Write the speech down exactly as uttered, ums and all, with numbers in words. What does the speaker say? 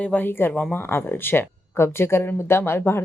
કાર્યવાહી કરવામાં આવેલ છે. કબજે કરેલ મુદ્દામાલ.